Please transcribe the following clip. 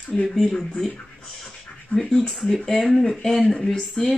Le B, le D, le X, le M, le N, le C,